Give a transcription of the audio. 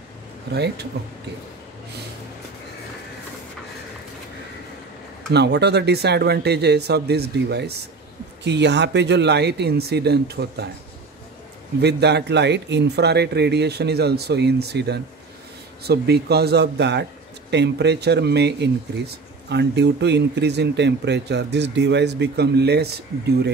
Right? Okay. Now what are the disadvantages of this device? कि यहाँ पे जो light incident होता है, with that light infrared radiation is also incident. So because of that temperature may increase, and due to increase in temperature this device become less durable.